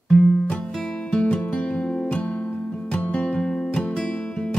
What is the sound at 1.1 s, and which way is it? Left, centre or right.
Music, left.